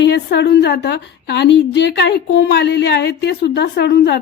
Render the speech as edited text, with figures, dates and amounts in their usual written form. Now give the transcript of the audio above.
हे सडून जातं आणि जे काही कोंब आलेले आहेत ते सुद्धा सडून जातं.